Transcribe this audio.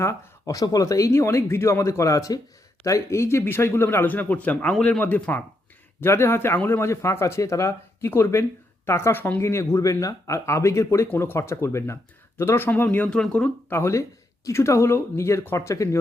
অসফলতা, এই নিয়ে অনেক ভিডিও আমাদের করা আছে। তাই এই যে বিষয়গুলো আমরা আলোচনা করছিলাম, আঙুলের মধ্যে ফাঁক, যাদের হাতে আঙুলের মাঝে ফাঁক আছে তারা কি করবেন? টাকা সঙ্গে নিয়ে ঘুরবেন না, আর আবেগের পরে কোনো খরচা করবেন না। যতটা সম্ভব নিয়ন্ত্রণ করুন, তাহলে কিছুটা হলেও নিজের খরচাকে।